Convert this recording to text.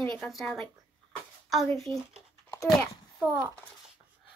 Maybe I got like, I'll give you 3, 4.